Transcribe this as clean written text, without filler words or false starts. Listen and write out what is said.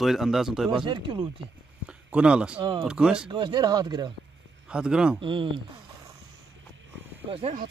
توتہِ اندازن تۄہہِ باسان؟ کٲنٛسہِ نیرِ کِلوٗ تہِ۔ کنالس؟ اور کٲنٛسہِ؟ کٲنٛسہِ نیرِ 100 گرام۔ 100 گرام؟ کٲنٛسہِ نیرِ 100۔